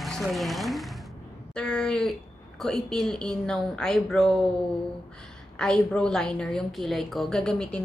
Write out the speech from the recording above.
So, ayan. After ko i-fill in ng eyebrow liner yung kilay ko, gagamitin